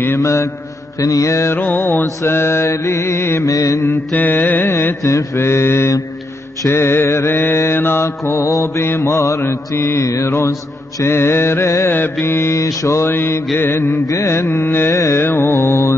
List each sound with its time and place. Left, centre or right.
0.2 s mantra: left
1.6 s carnatic music: left
2.2 s mantra: left
3.4 s mantra: left
3.9 s carnatic music: left
4.7 s mantra: left
8.3 s mantra: left
13.1 s mantra: left
14.0 s mantra: left
15.2 s mantra: left